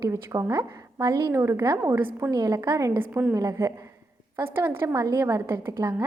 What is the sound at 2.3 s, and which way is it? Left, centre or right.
Speech, right.